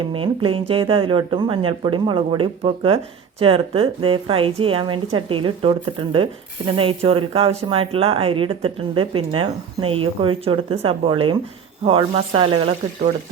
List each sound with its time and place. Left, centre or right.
0.0 s speech: right